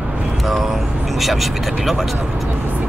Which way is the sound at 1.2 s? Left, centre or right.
Centre.